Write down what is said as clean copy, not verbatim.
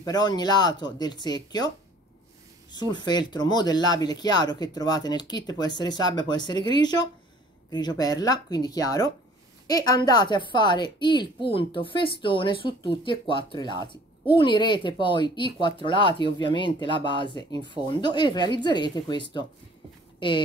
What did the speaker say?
Per ogni lato del secchio, sul feltro modellabile chiaro che trovate nel kit, può essere sabbia, può essere grigio, grigio perla, quindi chiaro, e andate a fare il punto festone su tutti e quattro i lati. Unirete poi i quattro lati, ovviamente la base in fondo, e realizzerete questo.